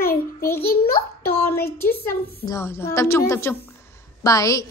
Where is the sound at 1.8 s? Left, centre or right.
Centre.